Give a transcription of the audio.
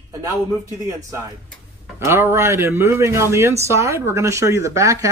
And now we'll move to the inside. All right, and moving on the inside, we're going to show you the back